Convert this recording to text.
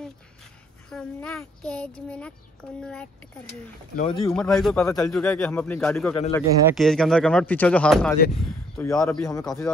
हम ना केज में ना कन्वर्ट कर रहे हैं। लो जी, उमर भाई को पता चल चुका है कि हम अपनी गाड़ी को करने लगे हैं केज के अंदर कन्वर्ट। पीछे जो हाथ ना आ जाए। तो यार अभी हमें काफ़ी ज़्यादा।